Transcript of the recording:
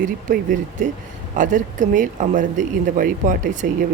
விரிப்பை விரித்து அதற்கு மேல் அமர்ந்து இந்த வழிபாட்டை செய்ய.